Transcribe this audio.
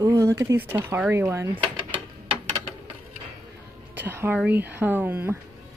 Ooh, look at these Tahari ones. Tahari Home.